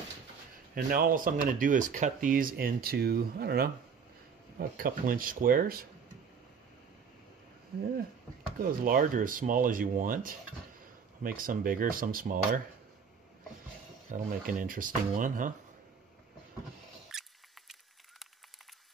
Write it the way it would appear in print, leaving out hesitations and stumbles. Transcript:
And now all I'm going to do is cut these into, I don't know, a couple inch squares. Yeah, go as large or as small as you want. Make some bigger, some smaller. That'll make an interesting one, huh?